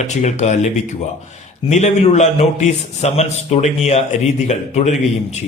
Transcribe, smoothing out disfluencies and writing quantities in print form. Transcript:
കക്ഷികൾക്ക് ലഭിക്കുക. നിലവിലുള്ള നോട്ടീസ്, സമൻസ് തുടങ്ങിയ രീതികൾ തുടരുകയും ചെയ്യും.